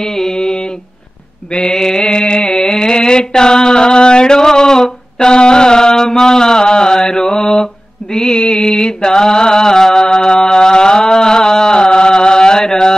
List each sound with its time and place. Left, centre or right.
0.0 s mantra: centre
1.7 s mantra: centre
2.4 s mantra: centre